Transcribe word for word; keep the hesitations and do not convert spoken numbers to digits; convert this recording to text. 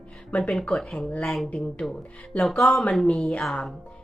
มันเป็นกฎแห่งแรงดึงดูด แล้วก็มันมี